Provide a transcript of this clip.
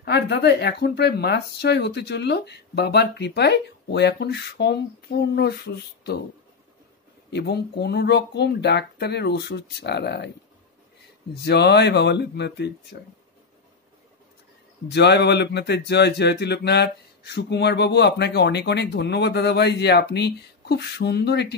আর দাদা এখন প্রায় মাস 6 হতে চললো, বাবার কৃপায় ও এখন সম্পূর্ণ সুস্থ এবং কোন রকম ডাক্তারের ওষুধ ছাড়াই। জয় বাবা লোকনাথের জয়, জয় বাবা লোকনাথের জয়, জয়তী লোকনাথ। সুকুমার বাবু, আপনাকে অনেক অনেক ধন্যবাদ দাদা ভাই, যে আপনি খুব সুন্দর একটি